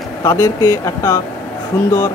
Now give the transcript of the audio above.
তাদেরকে একটা সুন্দর।